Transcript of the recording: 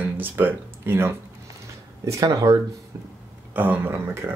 But you know, it's kind of hard. I'm gonna